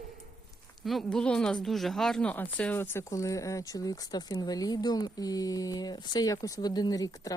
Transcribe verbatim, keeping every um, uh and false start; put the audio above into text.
Ну, було у нас дуже гарно, а це оце коли е, чоловік став інвалідом, і все якось в один рік.